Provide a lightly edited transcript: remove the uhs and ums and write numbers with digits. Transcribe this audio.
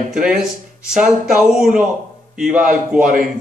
3, salta 1 y va al 40.